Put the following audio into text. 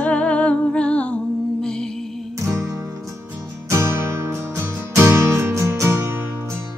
Around me.